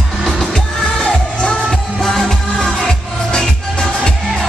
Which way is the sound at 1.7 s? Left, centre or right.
Centre.